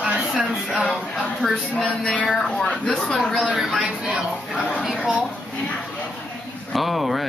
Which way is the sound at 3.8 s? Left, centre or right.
Right.